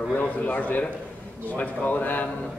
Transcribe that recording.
Relatively large data. You might call it.